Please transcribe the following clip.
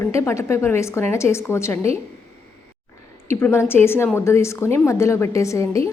ఉంటే butter paper వేసుకొని అయినా చేసుకోవచ్చండి. ఇప్పుడు మనం చేసిన ముద్ద తీసుకొని మధ్యలో పెట్టేసేయండి.